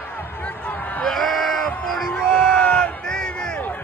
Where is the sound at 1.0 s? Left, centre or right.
Centre.